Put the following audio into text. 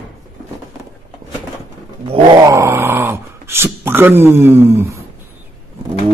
Wow, Super Gun.